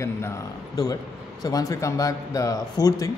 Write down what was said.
Can do it. So once we come back, the food thing.